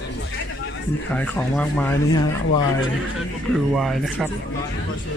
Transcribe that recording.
มีขายของมากมายนี่ฮะไวน์คือไวน์นะครับ